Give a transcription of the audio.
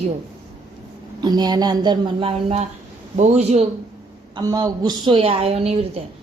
ગયો અને એના અંદર મનમાં મનમાં બહુ જ આમાં ગુસ્સો આવ્યો ને એવી રીતે.